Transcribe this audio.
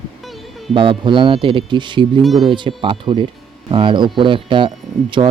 বাবা ভোলানাথের একটি শিবলিঙ্গ রয়েছে পাথরের, আর ওপরে একটা জল।